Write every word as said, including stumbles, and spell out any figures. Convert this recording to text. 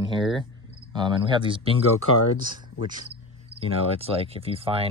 Here. Um, and we have these bingo cards, which, you know, it's like if you find